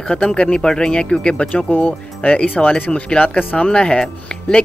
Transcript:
ख़त्म करनी पड़ रही हैं क्योंकि बच्चों को इस हवाले से मुश्किलात का सामना है। लेकिन।